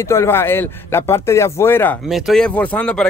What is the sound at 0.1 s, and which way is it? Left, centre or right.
Speech, centre.